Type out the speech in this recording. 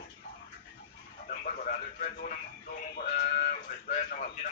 Number बता दो इसमें, दो नंबर, दो 89।